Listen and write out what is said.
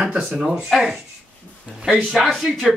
Se no. E i sassi che